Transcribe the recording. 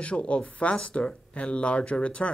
Of faster and larger returns.